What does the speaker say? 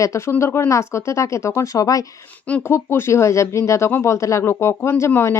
এত সুন্দর করে নাচ করতে থাকে, তখন সবাই খুব খুশি হয়ে যায়। বৃন্দা তখন বলতে লাগলো, কখন যে ময়না।